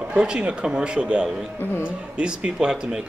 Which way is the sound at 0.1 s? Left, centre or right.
Centre.